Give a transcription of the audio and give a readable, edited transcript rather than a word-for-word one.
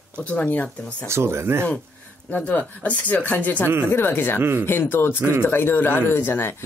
大人になってもさ。そうだよね。うん。あとは、私たちは漢字をちゃんと書けるわけじゃん。返答を作るとかいろいろあるじゃない。